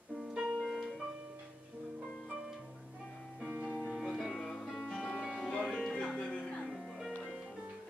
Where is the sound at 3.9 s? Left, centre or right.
Centre.